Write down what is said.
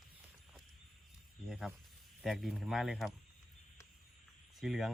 นี่ครับ แตกดินขึ้นมาเลยครับ สีเหลือง